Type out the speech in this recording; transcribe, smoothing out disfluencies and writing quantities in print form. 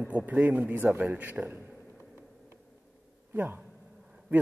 Problemen dieser Welt stellen. Ja, wir